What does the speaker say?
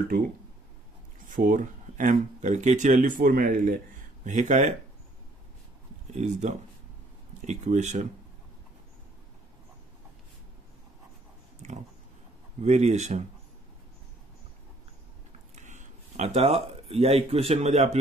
To 4m, कारण केची value 4 मिळालेली आहे. हे काय is the equation of variation. आता या इक्वेशनमध्ये आपल्याला